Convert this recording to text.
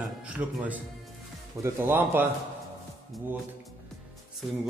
Шлепнулась вот эта лампа, вот, своим.